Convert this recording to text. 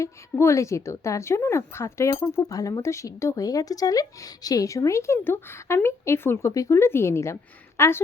গলে যেত। তার জন্য না ভাতটা যখন খুব ভালো মতো সিদ্ধ হয়ে গেছে চালের, সেই সময়ই কিন্তু আমি এই ফুলকপিগুলো দিয়ে নিলাম। আসলে।